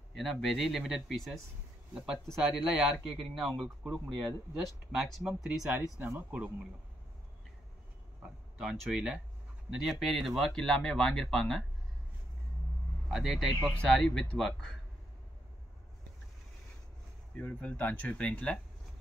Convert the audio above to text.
ஏன்னா very limited pieces. இல்லை 10 சாரியெல்லாம் யார் கேட்குறீங்கன்னா அவங்களுக்கு கொடுக்க முடியாது. Just maximum 3 saris நம்ம கொடுக்க முடியும். தான்சோயில் நிறைய பேர் இது ஒர்க் இல்லாமல் வாங்கியிருப்பாங்க. அதே type of saree with work, beautiful Tanchoi பிரிண்டில்.